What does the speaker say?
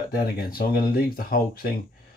Down again. So I'm going to leave the whole thing.